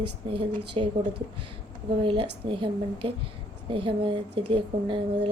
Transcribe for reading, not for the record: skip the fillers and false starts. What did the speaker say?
స్నేహితులు చేయకూడదు. ఒకవేళ స్నేహం అంటే స్నేహం అనేది తెలియకుండా.